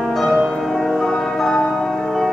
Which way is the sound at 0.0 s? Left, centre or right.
Centre.